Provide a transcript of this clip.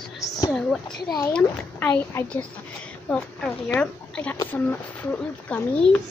So today, I just, well, earlier, I got some Froot Loop gummies.